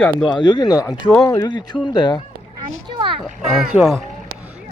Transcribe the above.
안 나. 여기는 안 추워? 여기 추운데. 안 좋아. 안 추워.